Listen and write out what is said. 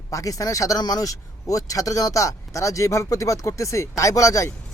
পাকিস্তানের সাধারণ মানুষ ও ছাত্র জনতা তারা যেভাবে প্রতিবাদ করতেছে, তাই বলা যায়।